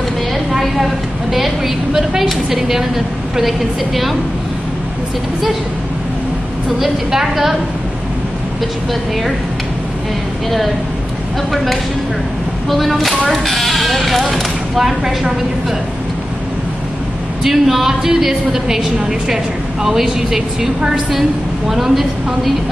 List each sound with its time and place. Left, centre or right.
0.5 s a sound: centre
2.5 s a woman's voice: centre
6.8 s a woman's voice: centre
11.5 s a woman's voice: centre
17.4 s a woman's voice: centre